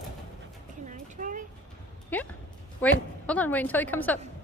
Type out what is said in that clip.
Can I try? Yeah. Wait, hold on, wait until he comes up.